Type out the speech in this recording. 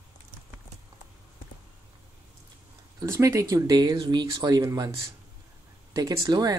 So this may take you days, weeks, or even months. Take it slow.